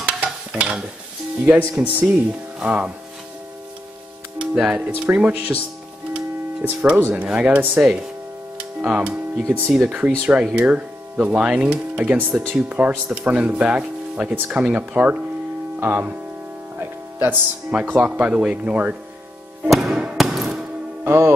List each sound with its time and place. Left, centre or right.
0.0 s stir: centre
1.8 s speech: right
4.4 s speech: centre
6.1 s a sound: centre
7.0 s speech: right
17.2 s speech: right
19.8 s music: centre
20.2 s hammer: centre
21.0 s music: right